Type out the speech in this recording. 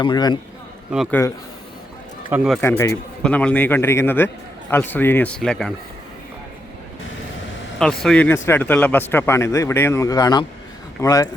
മുഴുവൻ നമുക്ക് പങ്കുവെക്കാൻ കഴിയും. ഇപ്പോൾ നമ്മൾ നീങ്ങിക്കൊണ്ടിരിക്കുന്നത് അൾസ്റ്റർ യൂണിവേഴ്സിറ്റിയിലേക്കാണ്. അൾസ്റ്റർ യൂണിവേഴ്സിറ്റി അടുത്തുള്ള ബസ് സ്റ്റോപ്പാണിത്. ഇവിടെയും നമുക്ക് കാണാം നമ്മളെ.